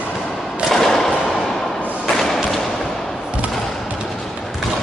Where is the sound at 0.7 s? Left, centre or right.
Centre.